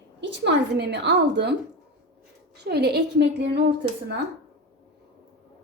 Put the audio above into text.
İç malzememi aldım. Şöyle ekmeklerin ortasına.